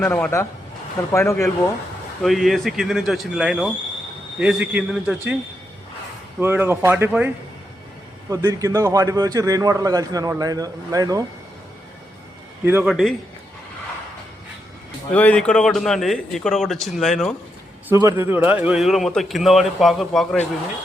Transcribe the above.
అనమాట. దాని పైన ఒక ఎల్బో. సో ఈ ఏసీ కింది నుంచి వచ్చింది లైను. ఏసీ కింది నుంచి వచ్చి ఇక్కడ ఒక 45, దీని కింద ఒక 45 వచ్చి రెయిన్ వాటర్లో కలిసింది అనమాట లైను. ఇది ఒకటి. ఇగో ఇది ఇక్కడ ఒకటి ఉందండి, ఇక్కడ ఒకటి వచ్చింది లైను. సూపర్. ఇది కూడా ఇగో ఇది కూడా మొత్తం కింద పడి పాకరు పాకరు అయిపోయింది.